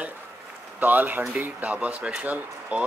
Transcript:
दाल हंडी dhaba special. और।